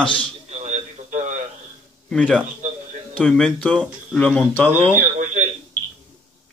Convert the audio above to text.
Mira, tu invento lo he montado.